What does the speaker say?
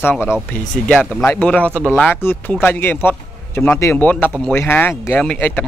សងក៏ដល់ PC Game តម្លៃ460ដុល្លារគឺធូរថ្លៃជាងគេបំផុតចំនួនទី9 1650 Gaming X ទាំង។